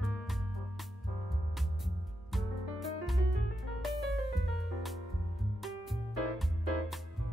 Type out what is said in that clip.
(no speech)